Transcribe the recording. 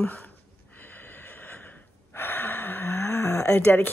A dedication.